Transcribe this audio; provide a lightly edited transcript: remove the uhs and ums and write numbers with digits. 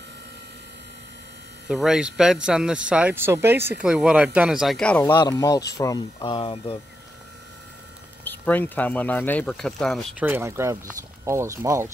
The raised beds on this side. So basically what I've done is I got a lot of mulch from the springtime when our neighbor cut down his tree, and I grabbed all his mulch.